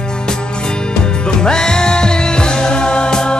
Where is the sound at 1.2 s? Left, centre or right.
Centre.